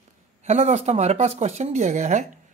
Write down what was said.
Hello दोस्तों, हमारे पास question दिया गया है।